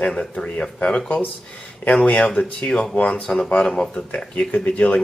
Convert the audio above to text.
And the Three of Pentacles. And we have the Two of Wands on the bottom of the deck. You could be dealing